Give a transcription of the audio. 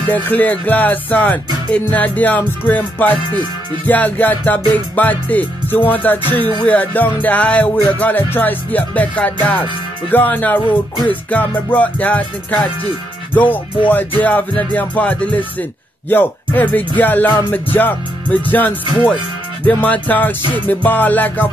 The clear glass on in a damn scream party. The girl got a big body. She want a three-way down the highway. Call it tri-state Becca dog. We gonna road Chris, got me brought the heart and catchy. Dope boy, J off in the damn party, listen. Yo, every girl on me jock, me John Sports. Them a talk shit, me ball like a